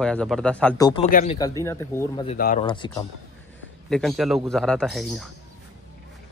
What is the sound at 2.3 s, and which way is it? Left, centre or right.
Speech, left.